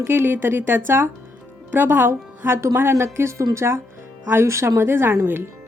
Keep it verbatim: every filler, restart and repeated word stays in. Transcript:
केली तरी त्याचा प्रभाव हा तुम्हाला नक्कीच तुमच्या आयुष्यामध्ये जाणवेल.